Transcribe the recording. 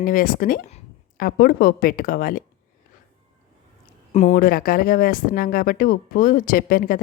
అన్నీ వేసుకుని అప్పుడు పోపు పెట్టుకోవాలి. 3 రకాలుగా వేస్తున్నాం కాబట్టి ఉప్పు చెప్పాను కదా.